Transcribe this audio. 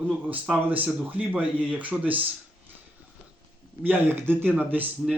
Ну, ставилися до хліба, і якщо десь я як дитина десь не.